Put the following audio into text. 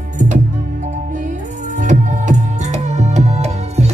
(no speech)